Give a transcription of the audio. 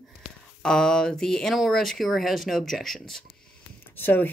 The animal rescuer has no objections. So